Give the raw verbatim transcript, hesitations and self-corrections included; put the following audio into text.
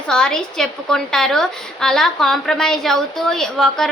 సారీస్ చెప్పుకుంటారు. అలా కాంప్రమైజ్ అవుతూ ఒకరు.